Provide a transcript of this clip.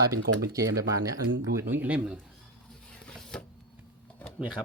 เป็นกงเป็นเกมอะไรประมาณเนี้ยดูอีกเล่มหนึ่ง นี่ครับ